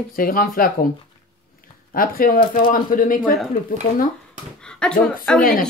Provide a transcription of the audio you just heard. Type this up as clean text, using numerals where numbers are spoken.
C'est grand flacon. Après, on va faire voir un peu de make-up, le peu qu'on a. Ah, donc, Solène,